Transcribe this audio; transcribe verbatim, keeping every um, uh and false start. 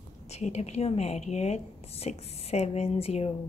J W Marriott six seven zero.